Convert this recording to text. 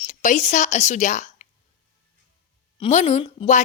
पैसा असू द्या म्हणून.